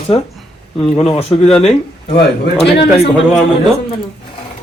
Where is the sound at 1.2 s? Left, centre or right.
Centre.